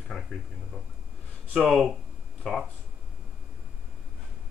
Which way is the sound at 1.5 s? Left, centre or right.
Centre.